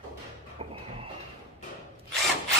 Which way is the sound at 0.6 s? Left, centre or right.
Centre.